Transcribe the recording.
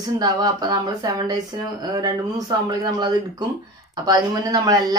ഉണ്ടാവുക. അപ്പൊ നമ്മൾ 7 ഡേയ്സിന് 2-3 ദിവസം ആകുമ്പോഴേക്കും നമ്മളത് എടുക്കും. അപ്പൊ അതിനു മുന്നേ നമ്മളെല്ലാം.